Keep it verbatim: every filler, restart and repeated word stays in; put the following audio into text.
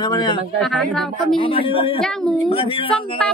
อาหารเราก็มีย่างหมูส้มตำ